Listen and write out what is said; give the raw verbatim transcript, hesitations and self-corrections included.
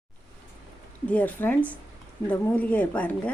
Dear friends, இந்த மூலிகையை பாருங்கள்.